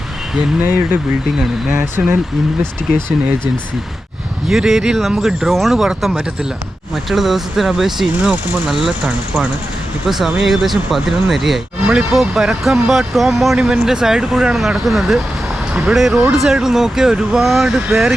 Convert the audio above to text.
NIAയുടെ building ആണ്, national investigation agency. ഈ ഒരു ഏരിയയിൽ നമുക്ക് ഡ്രോൺ പറത്താൻ പറ്റത്തില്ല. മറ്റുള്ള ദിവസത്തിനെ അപേക്ഷിച്ച് ഇന്ന് നോക്കുമ്പോൾ നല്ല തണുപ്പാണ്. ഇപ്പോൾ സമയം ഏകദേശം 11:30ആയി. നമ്മളിപ്പോൾ ബരക്കമ്പ ടോം മോണുമെൻറ്റിന്റെ സൈഡിൽ കൂടെയാണ് നടക്കുന്നത്. ഇവിടെ റോഡ് സൈഡിൽ നോക്കിയാൽ ഒരുപാട് പേർ.